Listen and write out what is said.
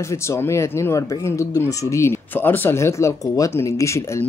1942 ضد موسوليني، فأرسل هتلر قوات من الجيش الألماني.